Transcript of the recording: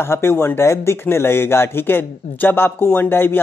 यहाँ पे one drive दिखने लगेगा, ठीक है। जब आपको वन ड्राइव।